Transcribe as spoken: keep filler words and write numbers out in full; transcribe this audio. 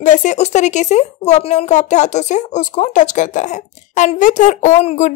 वैसे उस तरीके से वो अपने उन कांपते हाथों से उसको टच करता है। And with her own good.